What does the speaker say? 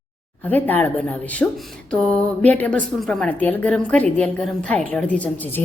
હવે દાળ બનાવીશું. તો 2 ટેબલ સ્પૂન પ્રમાણે તેલ ગરમ કરી, તેલ ગરમ થાય એટલે અડધી ચમચી.